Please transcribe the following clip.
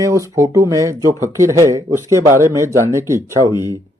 उस photo में जो फकीर है उसके बारे में जानने की इच्छा हुई।